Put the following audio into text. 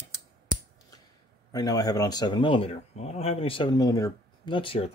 Right now I have it on 7mm. Well, I don't have any 7mm nuts here at